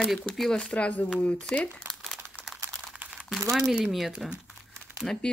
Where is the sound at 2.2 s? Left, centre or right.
Centre.